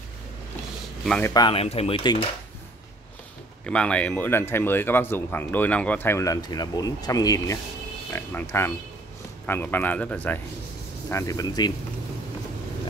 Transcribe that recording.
Màng HEPA này em thay mới tinh. Cái màng này mỗi lần thay mới các bác dùng khoảng đôi năm có thay một lần thì là 400.000 nhé. Đấy, màng than, than của Pana rất là dày, than thì vẫn zin.